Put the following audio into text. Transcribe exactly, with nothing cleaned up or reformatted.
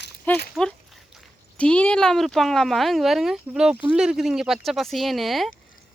ஏ ஓடு. தீனே இல்லாமல் இருப்பாங்களாமா? இங்கே பாருங்க, இவ்வளோ புல் இருக்குது இங்கே பச்சை பசையேன்னு.